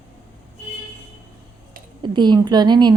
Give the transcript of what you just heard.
దీంట్లోనే నేను.